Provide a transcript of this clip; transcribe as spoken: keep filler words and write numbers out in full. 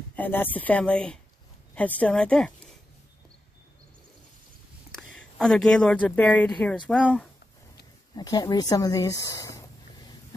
And that's the family headstone right there. Other Gaylords are buried here as well. I can't read some of these.